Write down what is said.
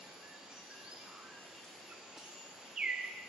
(no speech)